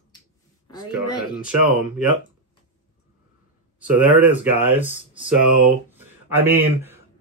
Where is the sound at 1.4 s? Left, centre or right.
Centre.